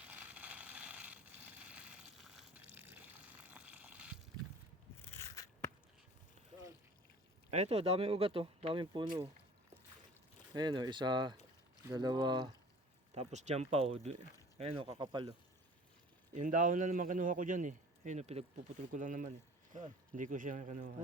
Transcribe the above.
Ay, ito, daming ugat oh. Daming puno oh. Ayan oh, isa, dalawa, tapos dyan pa oh. Ayan oh, kakapal oh. Yung dahon na naman kinuha ko dyan eh. Ayun oh, pinagpuputol ko lang naman eh. Saan? Hindi ko siya kinuha.